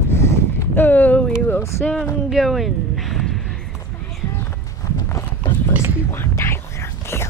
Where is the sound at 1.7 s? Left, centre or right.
Left.